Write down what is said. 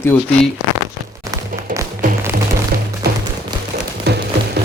होती.